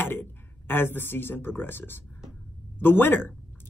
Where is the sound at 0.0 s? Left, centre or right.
Left.